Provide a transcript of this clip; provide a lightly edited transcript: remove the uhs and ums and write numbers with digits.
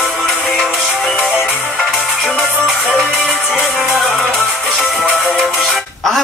I